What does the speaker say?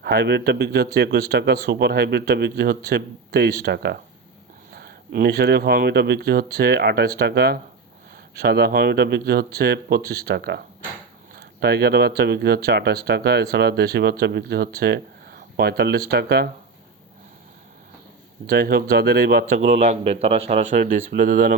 হাইব্রিডটা বিক্রি হচ্ছে 21 টাকা, সুপার হাইব্রিডটা বিক্রি হচ্ছে 23 টাকা। মিশরীয় ফার্মিটা বিক্রি হচ্ছে 28 টাকা, সাদা ফার্মিটা বিক্রি হচ্ছে 25 টাকা। টাইগারের বাচ্চা বিক্রি হচ্ছে 28 টাকা। এছাড়া দেশি বাচ্চা বিক্রি হচ্ছে 45 টাকা। যাই হোক, যাদের এই বাচ্চাগুলো লাগবে তারা সরাসরি ডিসপ্লেতে দেওয়া।